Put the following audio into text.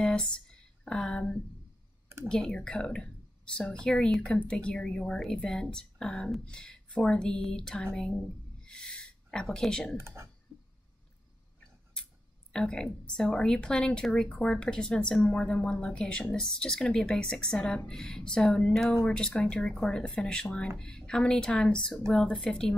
This, get your code. So here you configure your event for the timing application. Okay, so are you planning to record participants in more than one location? This is just going to be a basic setup. So no, we're just going to record at the finish line. How many times will the 50